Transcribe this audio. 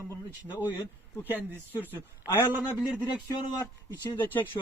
Bunun içinde uyuyun. Bu kendisi sürsün. Ayarlanabilir direksiyonu var. İçini de çek şöyle.